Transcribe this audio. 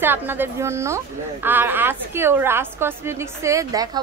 আপনাদের জন্য। আর আজকেও রাজ কসমেটিক্সে দেখা।